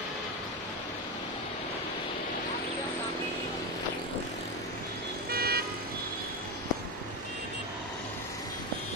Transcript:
(no speech)